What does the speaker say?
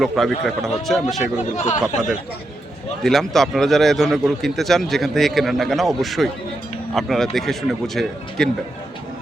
ক্রয় বিক্রয় করা হচ্ছে। আমরা সেই গরুগুলো তথ্য আপনাদের দিলাম। তো আপনারা যারা এ ধরনের গরু কিনতে চান, যেখান থেকে কেনেন না কেন, অবশ্যই আপনারা দেখে শুনে বুঝে কিনবেন।